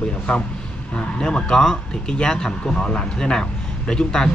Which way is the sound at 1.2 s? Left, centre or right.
Centre.